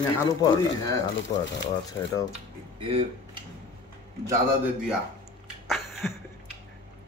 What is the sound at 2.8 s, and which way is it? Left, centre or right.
Speech, right.